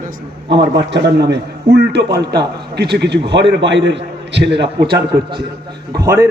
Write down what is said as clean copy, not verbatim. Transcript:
আমার বাচ্চাটার নামে উল্টো পাল্টা কিছু কিছু ঘরের বাইরের ছেলেরা প্রচার করছে, ঘরের।